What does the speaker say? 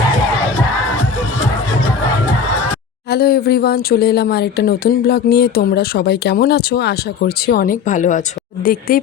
Hello everyone, চলে এলাম আরেকটা নতুন ব্লগ নিয়ে। তোমরা সবাই কেমন আছো? আশা করছি অনেক ভালো আছো। দেখতেই